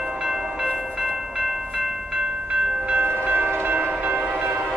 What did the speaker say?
(no speech)